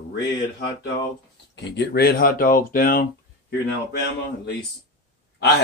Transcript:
Red hot dogs. Can't get red hot dogs down here in Alabama, at least I